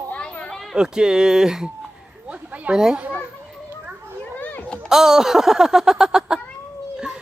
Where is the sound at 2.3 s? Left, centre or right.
Centre.